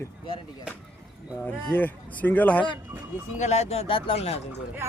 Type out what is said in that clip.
Guarantee, guarantee. बरं, हे single आहे? हे सिंगल आहे, दात लावलं नाही अजून गोरं.